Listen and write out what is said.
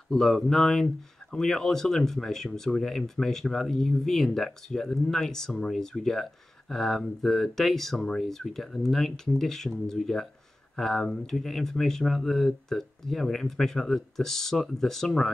Low of 9, and we get all this other information. So we get information about the UV index, we get the night summaries, we get the day summaries, we get the night conditions, we get do we get information about we get information about the sunrise.